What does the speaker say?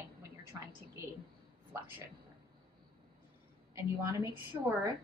When you're trying to gain flexion. And you want to make sure